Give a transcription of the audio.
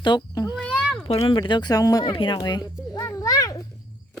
ตก ฝนมันบ่ได้ตกสองมื้อพี่น้องเอ้ย